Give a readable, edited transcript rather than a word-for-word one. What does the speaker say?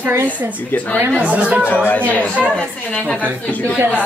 For instance, You get Grandma's And I have absolutely no Because.